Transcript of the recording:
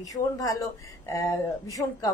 ভীষণ ভালো, ভীষণ।